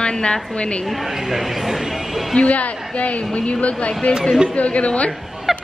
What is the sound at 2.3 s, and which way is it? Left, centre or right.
A woman's voice, left.